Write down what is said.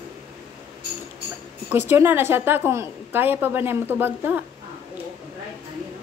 Question na siya ta kung kaya pa ba niya motubag ta. Ah, oo, right ani no.